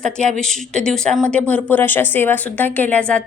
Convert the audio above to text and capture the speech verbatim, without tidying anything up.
या विशिष्ट दिवसामध्ये भरपूर अशा सेवासुद्धा केल्या जातात.